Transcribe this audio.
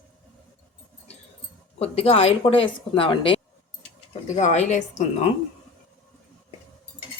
కొద్దిగా ఆయిల్ కూడా వేసుకుందామండి. కొద్దిగా ఆయిల్ వేసుకుందాం.